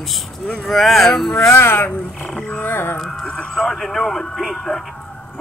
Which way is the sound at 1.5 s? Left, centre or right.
Left.